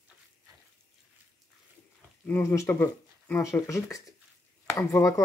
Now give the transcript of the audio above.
Нужно, чтобы наша жидкость обволокла.